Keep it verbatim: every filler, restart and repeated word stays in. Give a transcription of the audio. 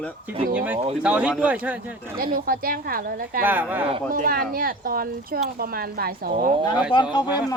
คิดถึงใช่ไหมเสาร์อาทิตย์ด้วยใช่ใช่ใช่ เดี๋ยวหนูขอแจ้งข่าวเลยแล้วกัน ว่าว่า เมื่อวานเนี่ยตอนช่วงประมาณบ่ายสอง บ่ายสอง